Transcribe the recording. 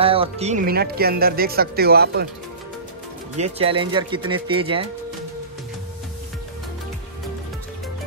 और 3 मिनट के अंदर देख सकते हो आप ये चैलेंजर कितने तेज हैं।